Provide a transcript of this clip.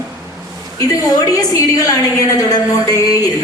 ഇത് ഓടിയ സീഡികളാണ് ഇങ്ങനെ തുടർന്നുകൊണ്ടേയിരുന്നത്.